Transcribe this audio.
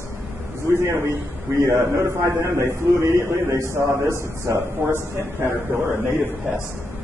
Louisiana, we notified them. They flew immediately. They saw this. It's a forest tent caterpillar, a native pest.